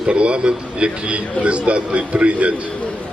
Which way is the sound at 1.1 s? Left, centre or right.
Right.